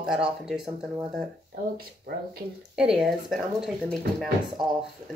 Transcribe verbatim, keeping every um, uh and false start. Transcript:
That off and do something with it. That looks broken. It is, but I'm gonna take the Mickey Mouse off.